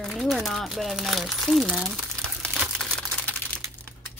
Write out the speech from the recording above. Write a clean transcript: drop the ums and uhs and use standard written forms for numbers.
They're new or not, but I've never seen them.